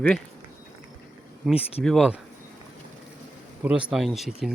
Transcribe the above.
Mis gibi bal. Burası da aynı şekilde.